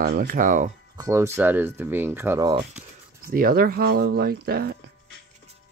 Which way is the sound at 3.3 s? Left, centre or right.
Right.